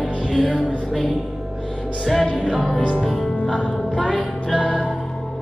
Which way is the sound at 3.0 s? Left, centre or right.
Centre.